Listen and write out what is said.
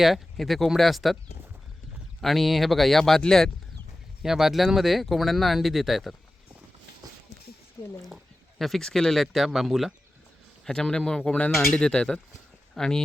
आहे, इथे कोंबड्या असतात आणि हे बघा, या बादल्या आहेत. या बादल्यांमध्ये कोंबड्यांना अंडी देता येतात. या फिक्स केलेल्या आहेत त्या बांबूला. ह्याच्यामध्ये कोंबड्यांना अंडी देता येतात आणि.